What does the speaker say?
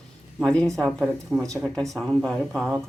மதியம் சாப்பிட்றதுக்கு மொச்சக்கொட்டை சாம்பார், பாவக்காய்.